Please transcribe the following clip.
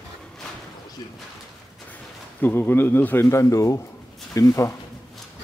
Du kan gå ned for enden, der er en låge indenfor.